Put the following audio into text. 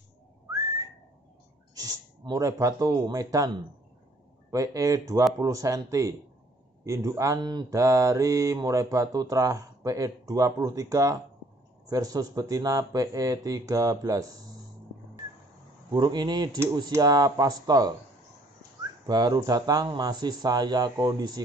Murai batu Medan PE 20 cm, indukan dari murai batu terah PE 23 versus betina PE 13. Burung ini di usia pastol, baru datang, masih saya kondisikan.